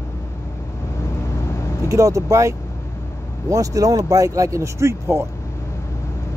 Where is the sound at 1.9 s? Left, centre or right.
Right.